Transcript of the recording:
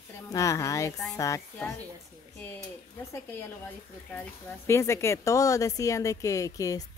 Ajá, exacto. Que yo sé que ella lo va a disfrutar y se va a Fíjese que todos decían de que.